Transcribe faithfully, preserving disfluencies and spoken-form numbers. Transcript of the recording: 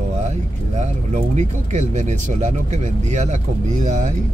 Ay, claro. Lo único que el venezolano que vendía la comida ahí.